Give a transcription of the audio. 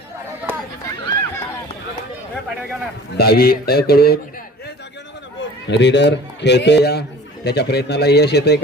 डावी अ कडून रीडर खेळतोय, या त्याच्या प्रयत्नाला यश येतोय.